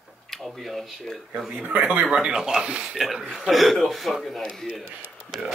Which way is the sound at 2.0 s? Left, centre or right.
Centre.